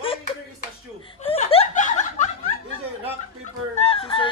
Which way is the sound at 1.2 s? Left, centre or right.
Centre.